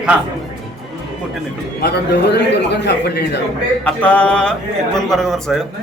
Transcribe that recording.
हां, मोठे निघाले. आता दोघं जण कोण कोण सापडले नाही? आता एक पण बरोबर साहेब.